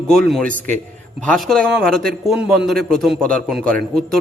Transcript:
গোলমরিচকে। Vasco da Gama ভারতের কোন বন্দরে প্রথম পদার্পণ করেন? উত্তর।